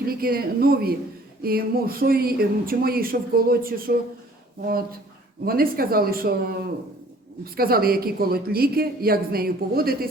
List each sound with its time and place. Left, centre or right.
0.1 s speech: right